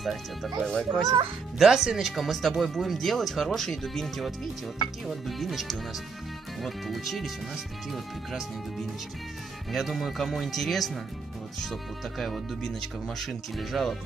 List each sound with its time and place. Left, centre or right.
0.0 s speech: centre
0.7 s speech: centre
1.6 s speech: centre
9.7 s speech: centre